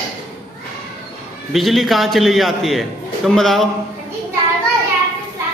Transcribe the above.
बिजली कहाँ चली जाती है, तुम बताओ।